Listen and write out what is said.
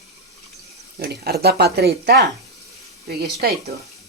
ನೋಡಿ, ಅರ್ಧ ಪಾತ್ರೆ ಇತ್ತಾ, ಇವಾಗ ಎಷ್ಟಾಯಿತು?